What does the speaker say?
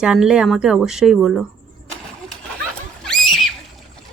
জানলে আমাকে অবশ্যই বলো।